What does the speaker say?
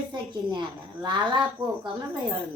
ಸಖಿನ್ಯಾರ ಲಾಲಾ ಕೋ ಕಮಲ ಹೇಳ.